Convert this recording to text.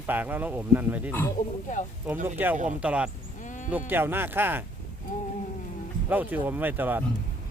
ปากแล้วเราอมนั่นไว้ที่นี่ อมลูกแก้ว อมลูกแก้วอมตลอด ลูกแก้วหน้าค่า เราจะอมไว้ตลอด